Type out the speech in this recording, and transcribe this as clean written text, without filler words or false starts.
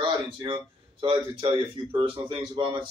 Audience, you know. So I like to tell you a few personal things about myself.